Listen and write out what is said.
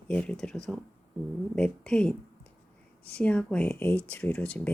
예를 들어서 메테인, C하고 H로 이루어진.